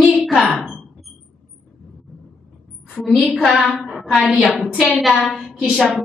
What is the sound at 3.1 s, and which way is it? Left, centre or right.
A woman's voice, centre.